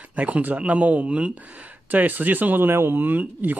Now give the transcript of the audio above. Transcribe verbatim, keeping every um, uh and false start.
来控制的。那么我们在实际生活中呢，我们以